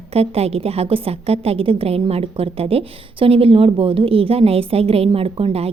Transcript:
ಸಖತ್ತಾಗಿದೆ ಹಾಗೂ ಸಖತ್ತಾಗಿದ್ದು grind ಮಾಡಿಕೊಡ್ತದೆ. So ನೀವಿಲ್ಲಿ ನೋಡ್ಬೋದು, ಈಗ ನೈಸಾಗಿ ಗ್ರೈಂಡ್ ಮಾಡ್ಕೊಂಡಾಗಿದೆ.